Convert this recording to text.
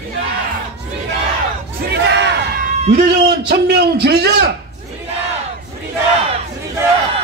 의대 정원 1000명 줄이자! 줄이자! 줄이자! 줄이자!